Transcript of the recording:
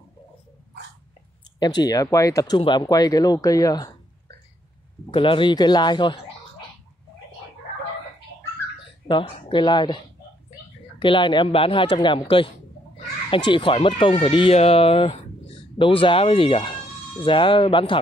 Em chỉ quay tập trung vào em quay cái lô cây Clary, cây lai thôi. Đó, cây lai đây. Cây lai này em bán 200.000 một cây. Anh chị khỏi mất công phải đi đấu giá với gì cả. Giá bán thẳng.